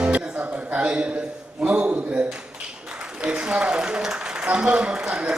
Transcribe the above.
சாப்பாடு காலையில் உணவு கொடுக்குறாரு. எக்ஸ்ட்ரா வந்து சம்பளம் மட்டும் அங்கே.